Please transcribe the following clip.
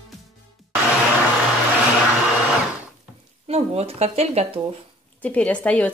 Ну вот, коктейль готов. Теперь остается